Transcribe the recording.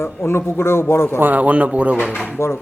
অন্য পুকুরেও বড় করে? অন্য পুকুরেও বড় করি। বড়।